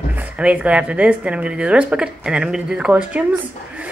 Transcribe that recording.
And basically after this, then I'm gonna do the rust bucket, and then I'm gonna do the costumes.